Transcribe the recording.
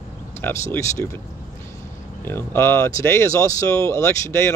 Absolutely stupid. You know, today is also election day in